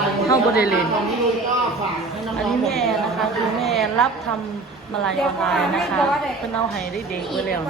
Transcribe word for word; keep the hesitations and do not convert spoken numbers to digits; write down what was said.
เฮาบ่ได้เล่น อันนี้แม่แอนนะคะคือแม่แอนรับทำมาลัยออนไลน์นะคะเพิ่นเอาให้เด็กๆไว้แล้ว